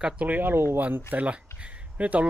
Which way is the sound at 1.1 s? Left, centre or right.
Right.